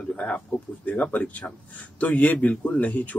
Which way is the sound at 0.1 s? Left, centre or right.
Centre.